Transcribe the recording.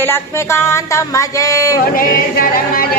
Lakshmikantham Bhaje.